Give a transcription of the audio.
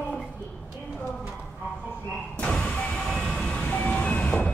行き急行が発車します。